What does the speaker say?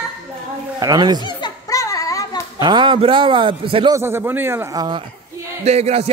Ah, brava, celosa se ponía. Desgraciada.